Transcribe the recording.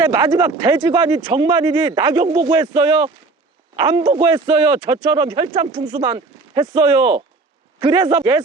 마지막 대지관이 정만인이 나경 보고 했어요? 안 보고 했어요. 저처럼 혈장풍수만 했어요. 그래서.